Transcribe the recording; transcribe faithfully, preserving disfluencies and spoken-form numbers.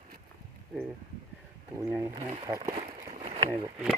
เออ ตัวใหญ่แห้งครับ ใหญ่แบบนี้